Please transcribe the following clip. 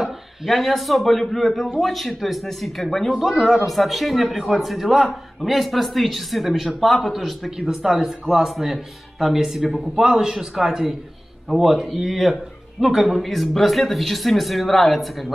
Я не особо люблю Apple Watch, то есть носить как бы неудобно, да, там сообщения приходят, все дела. У меня есть простые часы, там еще от папы тоже такие достались классные, там я себе покупал еще с Катей, вот, и, ну, как бы из браслетов и часы мне сами нравятся, как бы.